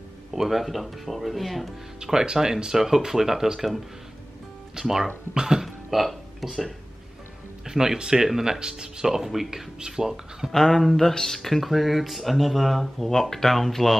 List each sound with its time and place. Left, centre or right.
0.3 s speech: centre
2.0 s speech: centre
5.9 s speech: centre
10.5 s speech: centre